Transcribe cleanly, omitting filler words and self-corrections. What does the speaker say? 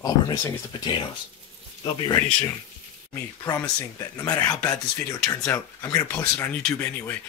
All we're missing is the potatoes. They'll be ready soon. Me promising that no matter how bad this video turns out, I'm going to post it on YouTube anyway.